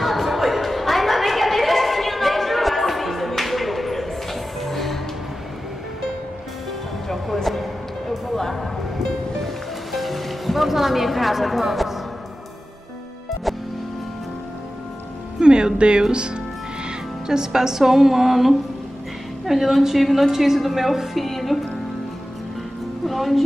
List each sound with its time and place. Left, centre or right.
0.0 s a sound: centre
7.4 s music: centre
9.9 s music: centre
15.3 s music: right
17.3 s a woman's voice: centre
21.2 s speech: centre
23.0 s music: centre